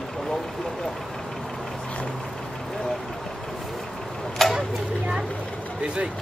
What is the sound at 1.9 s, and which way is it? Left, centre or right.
Vehicle, left.